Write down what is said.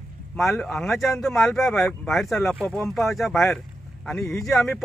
हांगाच्यान तो मालप्या भायर सरला पंपाच्या भायर. आनी ही जी आमी.